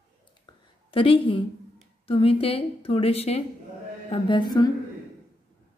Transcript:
तरीही तुम्ही ते थोडेसे अभ्यासून.